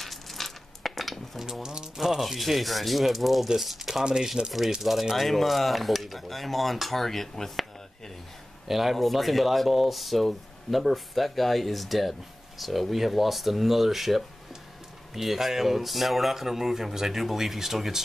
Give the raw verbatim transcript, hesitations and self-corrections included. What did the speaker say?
Nothing going on. Oh, jeez, Jesus Christ. You have rolled this combination of threes without any rerolls. I'm uh, Unbelievably. I'm on target with uh, hitting. And I rolled nothing but eyeballs, so number f-, that guy is dead. So we have lost another ship. He I am explodes. now. We're not gonna remove him because I do believe he still gets.